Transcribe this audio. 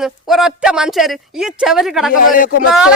ഒരൊറ്റ മനുഷ്യര് ഈ ചെവര് കിടക്കുന്നത്. നാളെ.